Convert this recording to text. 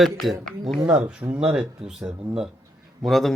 Etti. Bunlar, şunlar etti bu sefer bunlar. Murat'ın.